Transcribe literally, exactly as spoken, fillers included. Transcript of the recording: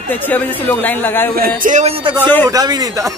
छह बजे से लोग लाइन लगाए हुए हैं। छह बजे तक और उठा भी नहीं था।